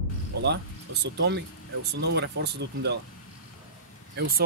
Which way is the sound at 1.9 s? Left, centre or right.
Right.